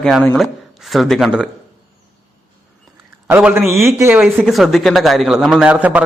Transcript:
നിങ്ങൾ ശ്രദ്ധിക്കേണ്ടത്. അതുപോലെ തന്നെ eKYCക്ക് ശ്രദ്ധിക്കേണ്ട കാര്യങ്ങൾ നമ്മൾ നേരത്തെ പറഞ്ഞ.